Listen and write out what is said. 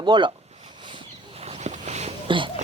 બોલો.